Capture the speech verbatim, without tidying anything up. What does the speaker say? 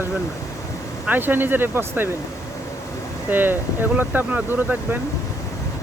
আসবেন না, আইসা নিজেরই পস্তাইবেন। তে এগুলোতে আপনারা দূরে থাকবেন।